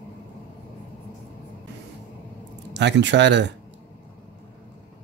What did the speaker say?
I can try to